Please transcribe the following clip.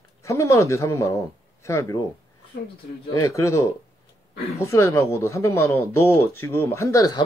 300만 원 돼요, 300만 원. 생활비로. 그 정도 들죠. 예, 그래서 헛소리 하지 말고 너 300만 원, 너 지금 한 달에